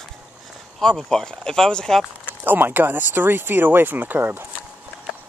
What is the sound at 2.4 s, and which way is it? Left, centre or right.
Speech, right.